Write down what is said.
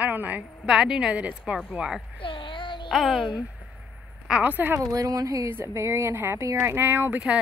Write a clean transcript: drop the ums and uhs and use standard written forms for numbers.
I don't know, but I do know that it's barbed wire. I also have a little one who's very unhappy right now because